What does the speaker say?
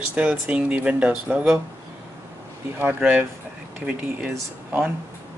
Still seeing the Windows logo. The hard drive activity is on.